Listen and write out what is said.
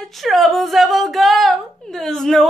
Troubles have all gone. There's no